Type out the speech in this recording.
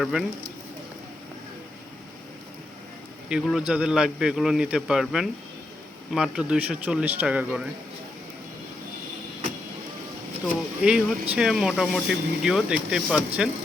পারবেন। এগুলো যাদের লাগবে এগুলো নিতে পারবেন মাত্র 240 টাকা করে। তো এই হচ্ছে মোটামুটি ভিডিও, দেখতে পাচ্ছেন।